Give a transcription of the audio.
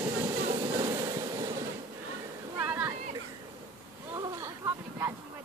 Wow, that is... Oh, I can't believe we actually went.